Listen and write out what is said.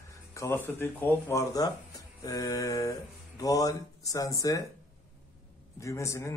Call of Duty Cold War'da DualSense düğmesinin